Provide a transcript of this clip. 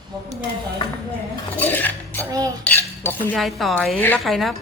บอกคุณยายต่อยด้วยนะ บอกคุณยายต่อยแล้วใครนะ